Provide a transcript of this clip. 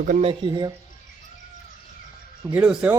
કરી નાખી છે. ગીડું છે.